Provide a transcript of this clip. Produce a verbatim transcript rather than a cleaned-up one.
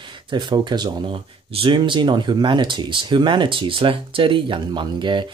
即係 focus on 咯。Zooms in on humanities，humanities 咧，即係啲人文嘅。